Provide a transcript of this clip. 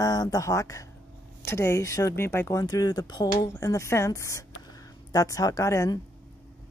The hawk today showed me by going through the pole and the fence. That's how it got in.